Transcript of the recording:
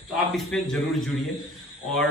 तो आप इस पर जरूर जुड़िए। और।